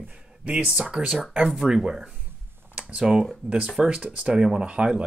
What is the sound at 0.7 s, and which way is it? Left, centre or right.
Speech, centre.